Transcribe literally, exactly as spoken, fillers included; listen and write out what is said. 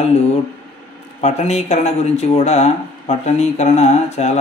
వాళ్ళు పట్టణీకరణ గురించి కూడా, పట్టణీకరణ చాలా.